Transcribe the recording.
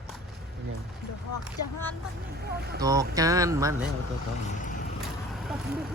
เป็นหยัง ดอกจานมัน ตอกจานมันแล้วก็ต้อง